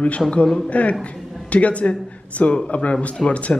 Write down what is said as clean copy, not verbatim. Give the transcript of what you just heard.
সংখ্যা হলো 1, ঠিক আছে? সো আপনারা বুঝতে পারছেন।